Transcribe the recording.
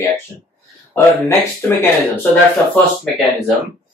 Reaction. Our next mechanism, so that's the first mechanism.